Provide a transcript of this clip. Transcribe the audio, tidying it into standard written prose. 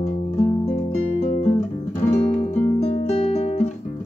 (no speech)